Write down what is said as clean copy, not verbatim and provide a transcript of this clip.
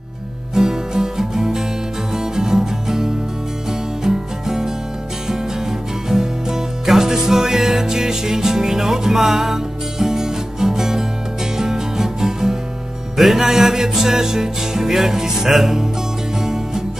Każdy swoje 10 minut ma, by na jawie przeżyć wielki sen.